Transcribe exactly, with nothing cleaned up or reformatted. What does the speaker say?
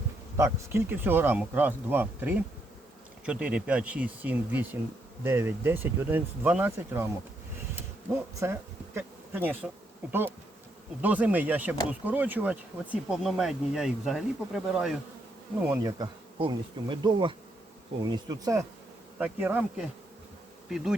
Так, скільки всього рамок? Раз, два, три, чотири, п'ять, шість, сім, вісім, дев'ять, десять, одинадцять, дванадцять рамок. Ну, це, звісно, до, до зими я ще буду скорочувати. Оці повномедні я їх взагалі поприбираю. Ну, вон яка повністю медова, повністю це. Такі рамки підуть.